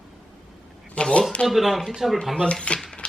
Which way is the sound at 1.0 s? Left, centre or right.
Left.